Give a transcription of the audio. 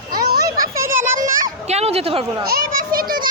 ওই পাশে গেলাম না। কেন যেতে পারবো না? এই পাশে তো।